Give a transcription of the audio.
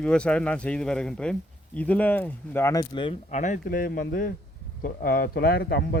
விவசாயம் நான் செய்து வருகின்றேன். இதில் இந்த அனைத்துலேயும் வந்து 950.